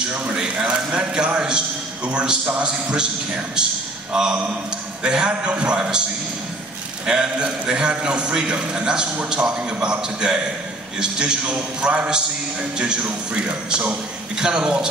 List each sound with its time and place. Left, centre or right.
0.3 s a man's voice: centre
4.1 s a man's voice: right
7.1 s a man's voice: right
11.8 s a man's voice: right